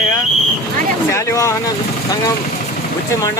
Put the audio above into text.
శాలివాహన సంఘం బుచ్చి మండలం.